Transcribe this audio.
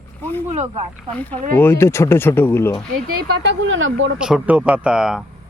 কোনগুলো গাছ পানি ফলের? ওই তো ছোট ছোটগুলো। এই যে এই পাতাগুলো না বড় পাতা? ছোট পাতা।